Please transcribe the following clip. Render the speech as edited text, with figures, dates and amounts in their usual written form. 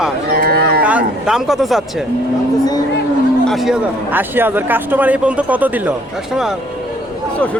দাম কত চাচ্ছে? 80,000। 80,000। কাস্টমার এই পর্যন্ত কত দিল? কাস্টমার।